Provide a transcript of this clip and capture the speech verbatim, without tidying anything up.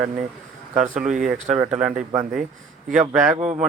అన్ని ఖర్చులు ఇక ఎక్స్ట్రా పెట్టాలంటే ఇబ్బంది. ఇక బ్యాగు.